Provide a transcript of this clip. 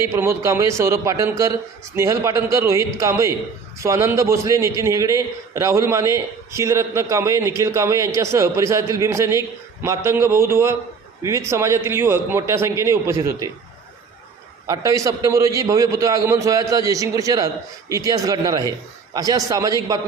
प्रमोद कांबळे, सौरभ पाटणकर, स्नेहल पाटणकर, रोहित कांबळे, स्वानंद भोसले, नितीन हेगडे, राहुल माने, शीलरत्न कांबळे, निखिल कांबळे यांच्यासह परिसरातील भीमसैनिक, मातंग, बौद्ध व विविध समाजातील युवक मोठ्या संख्येने उपस्थित होते. 28 सप्टेंबर रोजी भव्य पुतळा आगमन सोहळ्याचा जयसिंगपूर शहरात इतिहास घडणार आहे. अशा सामाजिक बातम्या.